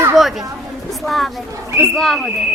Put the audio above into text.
Любові, слави, злагоди.